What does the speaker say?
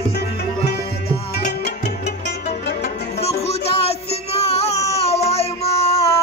زه خو داسې نه وایم.